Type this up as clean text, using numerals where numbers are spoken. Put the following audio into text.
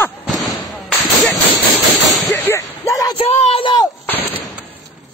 لا لا.